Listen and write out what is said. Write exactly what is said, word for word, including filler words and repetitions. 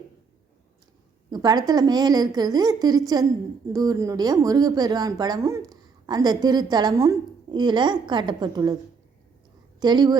படத்தில் மேலே இருக்கிறது திருச்செந்தூரினுடைய முருகப்பெருமான் படமும் அந்த திருத்தலமும் இதில் காட்டப்பட்டுள்ளது. தெளிவு.